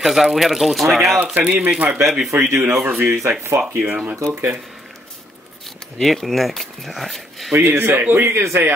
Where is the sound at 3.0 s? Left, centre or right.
Right.